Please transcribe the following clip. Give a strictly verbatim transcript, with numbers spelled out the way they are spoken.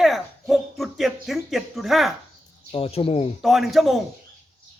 หกจุดเจ็ด ถึง เจ็ดจุดห้า ต่อชั่วโมง ต่อหนึ่งชั่วโมง